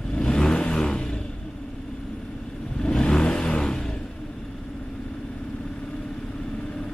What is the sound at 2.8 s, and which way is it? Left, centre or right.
Vehicle, centre.